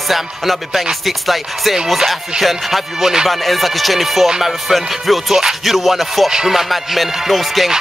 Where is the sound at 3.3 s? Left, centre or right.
Centre.